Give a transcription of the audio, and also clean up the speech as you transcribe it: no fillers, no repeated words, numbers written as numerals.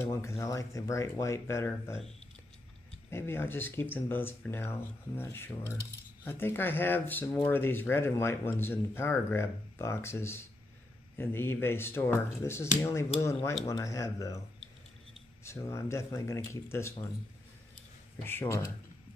One because I like the bright white better, but maybe I'll just keep them both for now. I'm not sure. I think I have some more of these red and white ones in the PowerGrab boxes in the eBay store. This is the only blue and white one I have though. So I'm definitely going to keep this one for sure.